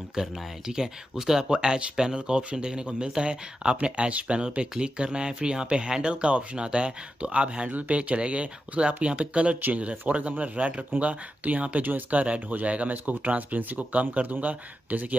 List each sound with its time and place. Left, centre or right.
0.1 s speech: centre
4.1 s speech: right
4.4 s speech: right
7.7 s speech: right